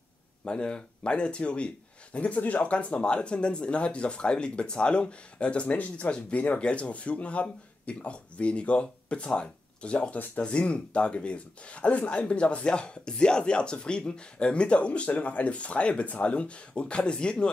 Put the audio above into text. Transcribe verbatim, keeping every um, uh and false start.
Meine, meine Theorie. Dann gibt's natürlich auch ganz normale Tendenzen innerhalb dieser freiwilligen Bezahlung, dass Menschen, die zum Beispiel weniger Geld zur Verfügung haben, eben auch weniger bezahlen. Das ist ja auch das, der Sinn da gewesen. Alles in allem bin ich aber sehr, sehr, sehr zufrieden mit der Umstellung auf eine freie Bezahlung und kann es jedem nur